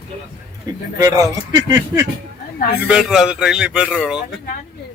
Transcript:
Inverter, inverter, അത് ട്രെയിനിൽ inverter വേണോ?